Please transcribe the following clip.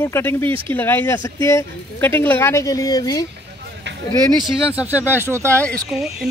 Cutting भी इसकी लगाई जा सकती है। कटिंग लगाने के लिए भी रेनी सीजन सबसे बेस्ट होता है। इसको इन।